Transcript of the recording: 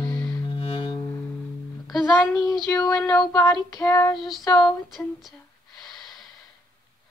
'Cause I need you and nobody cares, you're so attentive.